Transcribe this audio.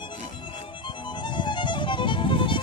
(no speech)